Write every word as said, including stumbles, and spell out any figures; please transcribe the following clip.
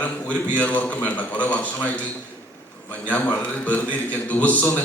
ഒരു P R വർക്കും വേണ്ട. കുറെ വർഷമായിട്ട് ഞാൻ വളരെ വെറുതെ ഇരിക്കാൻ ദിവസവും.